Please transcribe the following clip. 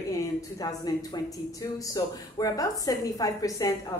In 2022, so we're about 75% of